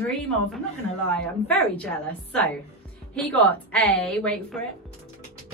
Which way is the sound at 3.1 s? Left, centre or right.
Centre.